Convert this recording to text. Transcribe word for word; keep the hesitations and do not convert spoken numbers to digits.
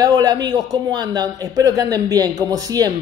Hola amigos, ¿cómo andan? Espero que anden bien, como siempre.